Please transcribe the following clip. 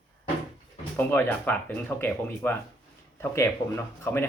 ผมก็อยากฝากถึงเถ้าแก่ผมอีกว่าเถ้าแก่ผมเนาะเขาไม่ได้